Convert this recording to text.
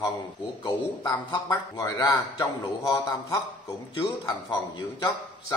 Phần của củ tam thất bắc. Ngoài ra, trong nụ hoa tam thất cũng chứa thành phần dưỡng chất.